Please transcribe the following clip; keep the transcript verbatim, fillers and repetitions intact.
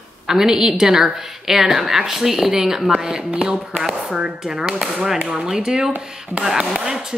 I'm gonna eat dinner, and I'm actually eating my meal prep for dinner, which is what I normally do, but I wanted to